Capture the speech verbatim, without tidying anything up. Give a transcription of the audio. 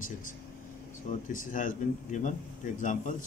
Six. So this has been given the examples.